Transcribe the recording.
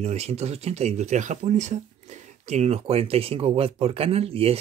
1980, industria japonesa. Tiene unos 45 watts por canal y es